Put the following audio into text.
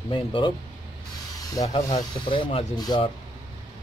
ما ينضرب. لاحظ هذا السبراي مال زنجار.